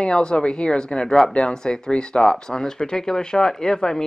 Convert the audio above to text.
Everything else over here is going to drop down, say, 3 stops. On this particular shot, if I'm